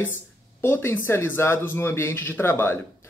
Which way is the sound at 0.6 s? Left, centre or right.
Left.